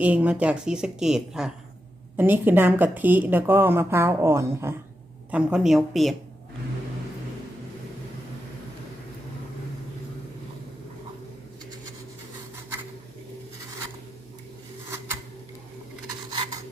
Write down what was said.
เองมาจากศรีสะเกษค่ะ อันนี้คือน้ำกะทิแล้วก็มะพร้าวอ่อนค่ะ ทำข้าวเหนียวเปียก